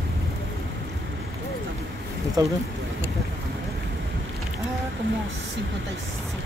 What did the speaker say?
¿Está bien? Ah, como 55.